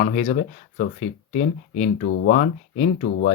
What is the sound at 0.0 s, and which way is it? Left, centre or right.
Speech, left.